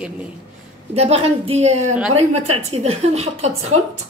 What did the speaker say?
دابا غندي البريمه تاعتي نحطها تسخن.